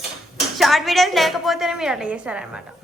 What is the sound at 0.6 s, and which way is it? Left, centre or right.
A woman's voice, centre.